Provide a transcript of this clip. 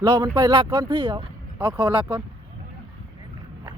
รอมันไปหลักก่อนพี่เอาเข้าหลักก่อน